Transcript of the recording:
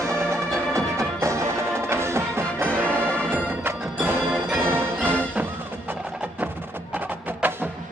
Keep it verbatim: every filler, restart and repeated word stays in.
(no speech)